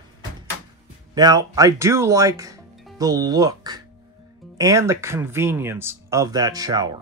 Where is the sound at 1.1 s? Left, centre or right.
Centre.